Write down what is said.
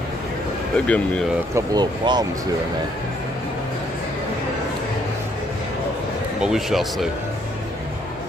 They're giving me a couple of problems here now. But we shall see.